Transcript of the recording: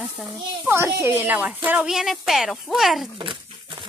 Porque el aguacero viene, pero fuerte.